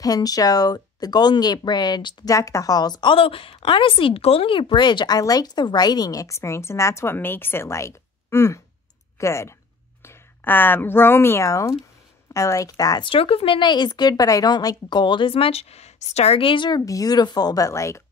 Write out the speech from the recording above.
Pen Show, the Golden Gate Bridge, Deck the Halls. Although, honestly, Golden Gate Bridge, I liked the writing experience, and that's what makes it, like, good. Romeo, I like that. Stroke of Midnight is good, but I don't like gold as much. Stargazer, beautiful, but like